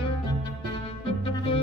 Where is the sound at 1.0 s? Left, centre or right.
Centre.